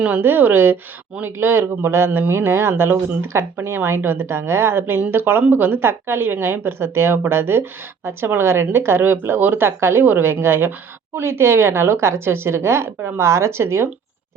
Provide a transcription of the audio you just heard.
வந்து ஒரு 3 கிலோ இருக்கும் போல் அந்த மீன், அந்த அளவுக்கு வந்து கட் பண்ணி வாங்கிட்டு வந்துட்டாங்க. அதுபோல் இந்த குழம்புக்கு வந்து தக்காளி வெங்காயம் பெருசாக தேவைப்படாது. பச்சை மிளகா 2, கருவேப்பிலை, ஒரு தக்காளி, ஒரு வெங்காயம், புளி தேவையான அளவு கரைச்சி வச்சுருக்கேன். இப்போ நம்ம அரைச்சதையும்.